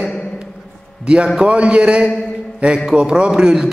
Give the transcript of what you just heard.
Di accogliere, ecco, proprio il